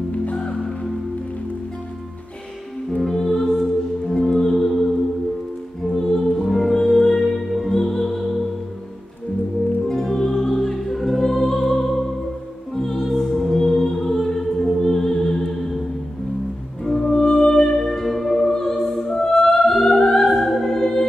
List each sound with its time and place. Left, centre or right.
0.1 s music: left
3.0 s music: centre
9.8 s music: centre
16.8 s music: centre
18.5 s opera: centre
19.7 s music: centre
20.1 s opera: centre